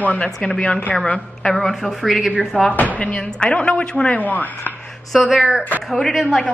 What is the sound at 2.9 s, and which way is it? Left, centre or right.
Speech, left.